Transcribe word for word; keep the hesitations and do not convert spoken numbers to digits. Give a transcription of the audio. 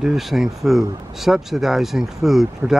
Producing food, subsidizing food production.